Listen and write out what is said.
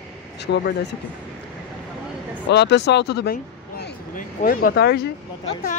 Acho que eu vou abordar esse aqui. Olá, pessoal, tudo bem? Olá, tudo bem? Oi, boa tarde. Boa tarde.